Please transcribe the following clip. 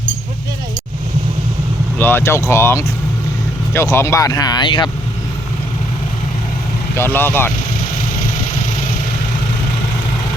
รอเจ้าของ เจ้าของบ้านหายครับ จอดรอก่อน